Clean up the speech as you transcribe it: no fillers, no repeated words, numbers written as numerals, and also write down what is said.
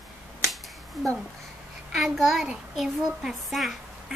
Bom, agora eu vou passar.